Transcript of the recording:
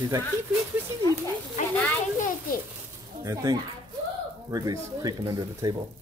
He's like, I think Wrigley's creeping under the table.